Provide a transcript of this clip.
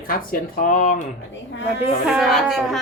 ครับเซียนทอง สวัสดีค่ะ สวัสดีค่ะ สวัสดีค่ะ